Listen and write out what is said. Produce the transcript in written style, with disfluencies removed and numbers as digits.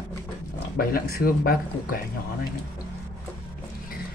Đó, 7 lạng xương, ba cái củ cải nhỏ này nữa.